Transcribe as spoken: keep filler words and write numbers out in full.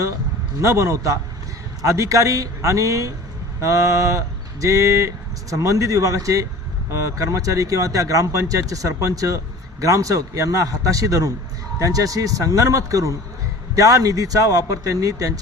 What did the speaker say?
न बनवता अधिकारी आणि अ, जे संबंधित विभागाचे अ, कर्मचारी किंवा त्या ग्रामपंचायतचे सरपंच, ग्रामसेवक यांना हाताशी धरून, त्यांच्याशी संगनमत करून त्या निधीचा वापर त्यांनी त्यांच्या.